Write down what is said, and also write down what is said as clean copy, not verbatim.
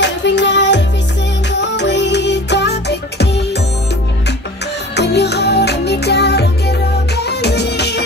Every night, every single week, I pick me. When you're holding me down, I get up and leave.